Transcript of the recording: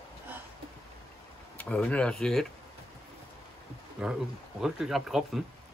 Aber wenn ihr das seht, ja, richtig abtropfen.